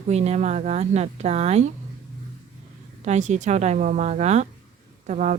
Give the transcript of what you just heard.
ကွင်းထဲမှာက2တိုင်တိုင်ရှိ6တိုင်ပေါ်မှာကတပေါက်။